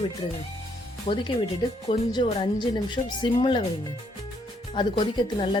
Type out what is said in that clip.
விட்டுருங்க. கொதிக்க விட்டுட்டு கொஞ்சம் ஒரு 5 நிமிஷம் சிம்மில் வைங்க. அது கொதிக்கிறது நல்லா.